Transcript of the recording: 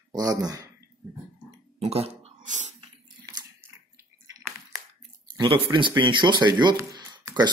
Ладно. Ну-ка. Ну так, в принципе, ничего, сойдет. В качестве.